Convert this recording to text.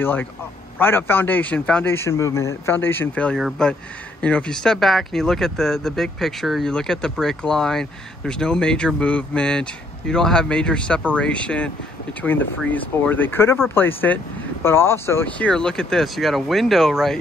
Like right up foundation, foundation movement, foundation failure. But you know, if you step back and you look at the big picture, you look at the brick line, there's no major movement. You don't have major separation between the frieze board. They could have replaced it, but also here, look at this. You got a window right